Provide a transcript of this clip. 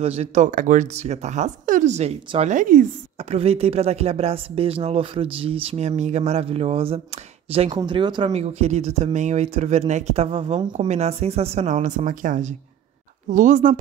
A gordinha tá arrasando, gente. Olha isso. Aproveitei pra dar aquele abraço e beijo na Lu Afrodite, minha amiga maravilhosa. Já encontrei outro amigo querido também, o Heitor Werneck, que tava, vamos combinar, sensacional nessa maquiagem. Luz na